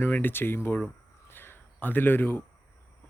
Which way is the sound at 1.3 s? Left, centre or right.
Left.